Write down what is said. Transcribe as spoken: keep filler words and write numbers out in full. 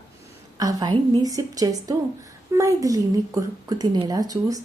ఆ వైన్ని సిప్ చేస్తూ మైథిలిని కొరుక్కు తినేలా చూస్తూ.